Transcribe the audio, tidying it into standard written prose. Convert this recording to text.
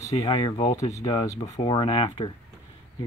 See how your voltage does before and after. You're